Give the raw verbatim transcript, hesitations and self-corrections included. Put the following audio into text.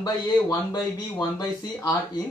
By A, one by B, one by C are in.